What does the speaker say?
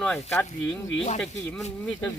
น้อยกัดหวิงหวิงตะกี้มันมีแต่